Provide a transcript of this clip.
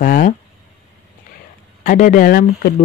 Ada dalam kedua.